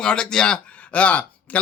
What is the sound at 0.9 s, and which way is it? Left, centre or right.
Speech, left.